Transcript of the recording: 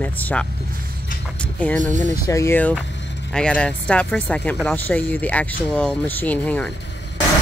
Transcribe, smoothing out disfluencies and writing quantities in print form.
Smith's shop. And I'm going to show you, I gotta stop for a second, but I'll show you the actual machine. Hang on.